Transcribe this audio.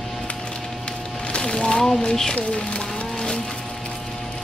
Wow, may siomai.